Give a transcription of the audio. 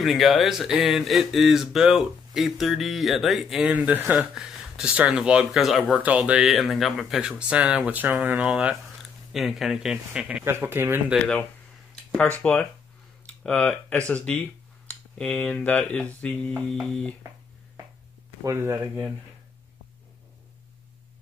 Evening, guys, and it is about 8:30 at night, and just starting the vlog because I worked all day and then got my picture with Santa, with Sean and all that, and Candy Cane. That's what came in today though. Power supply, SSD, and that is the, what is that again?